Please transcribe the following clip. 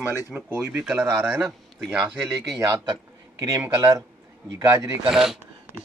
मान इसमें कोई भी कलर आ रहा है ना, तो यहाँ से लेके यहाँ तक क्रीम कलर, ये गाजरी कलर,